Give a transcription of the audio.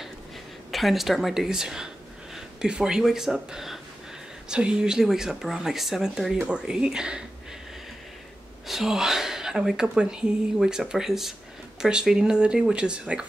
Trying to start my days before he wakes up. So he usually wakes up around like 7:30 or 8. So I wake up when he wakes up for his first feeding of the day, which is like